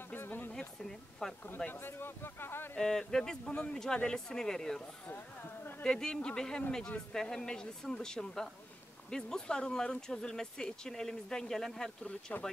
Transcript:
Biz bunun hepsinin farkındayız. Ve biz bunun mücadelesini veriyoruz. Dediğim gibi hem mecliste hem meclisin dışında biz bu sorunların çözülmesi için elimizden gelen her türlü çabayı